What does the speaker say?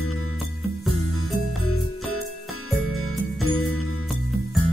(no speech)